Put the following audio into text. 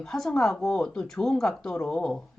화성하고 또 좋은 각도로.